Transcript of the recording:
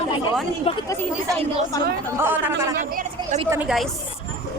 Bakit kasi hindi sa inyo? Oo, tara, tara. Tawid kami, guys.